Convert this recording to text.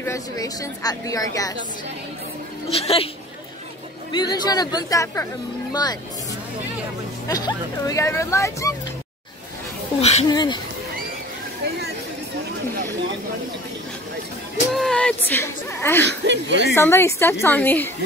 Reservations at Be Our Guest. Like, we've been trying to book that for months. We got red lunch. 1 minute. What? Somebody stepped on me.